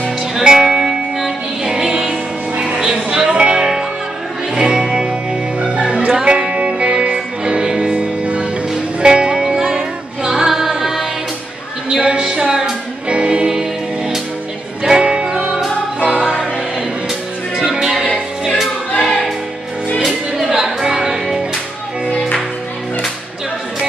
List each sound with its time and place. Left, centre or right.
0.4 s music: centre
11.9 s a sound: right
12.3 s music: centre
13.1 s music: right
13.5 s music: centre
17.6 s music: centre
18.6 s music: centre